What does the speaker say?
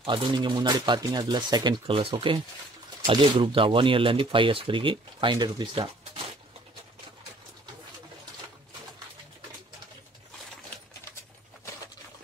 அதுவும் நீங்கள் முன்னாடி பார்த்தீங்க, அதில் second colours. Okay, அதே குரூப் தான். 1 இயர்லேருந்து 5 இயர்ஸ் வரைக்கும் 500 ருபீஸ் தான்.